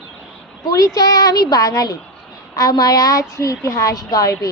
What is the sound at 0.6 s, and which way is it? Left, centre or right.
A woman's voice, left.